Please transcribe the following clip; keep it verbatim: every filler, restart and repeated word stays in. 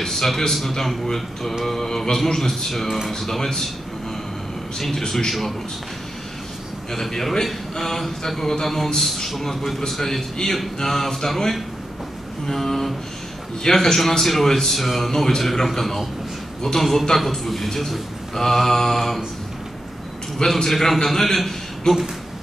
Соответственно, там будет э, возможность э, задавать э, все интересующие вопросы. Это первый э, такой вот анонс, что у нас будет происходить. И э, второй, э, я хочу анонсировать э, новый телеграм-канал. Вот он вот так вот выглядит. А, в этом телеграм-канале, ну,